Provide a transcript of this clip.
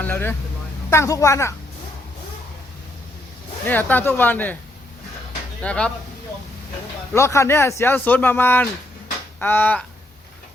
แล้วเนี่ย ตั้งทุกวันอ่ะ เนี่ยตั้งทุกวันเนี่ย นะครับ รถคันนี้เสียศูนย์ประมาณ